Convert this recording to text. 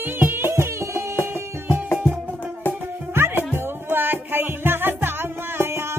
আরে নোয়া খাইলা জামাই।